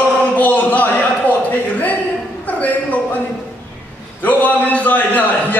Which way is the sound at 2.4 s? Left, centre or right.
Left.